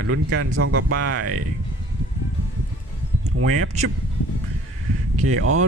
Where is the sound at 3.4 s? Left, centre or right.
Right.